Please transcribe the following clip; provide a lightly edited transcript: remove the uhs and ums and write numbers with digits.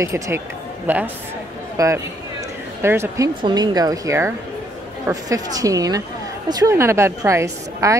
They could take less, but there's a pink flamingo here for 15. That's really not a bad price. I